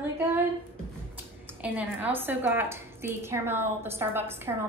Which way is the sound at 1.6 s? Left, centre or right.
Centre.